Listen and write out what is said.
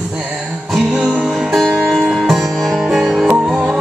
You.